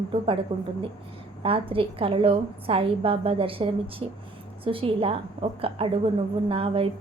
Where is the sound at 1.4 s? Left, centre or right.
Right.